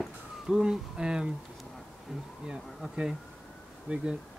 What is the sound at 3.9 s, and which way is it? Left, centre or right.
Speech, right.